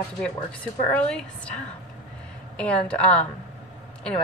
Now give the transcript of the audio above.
Have to be at work super early. Stop. And anyway.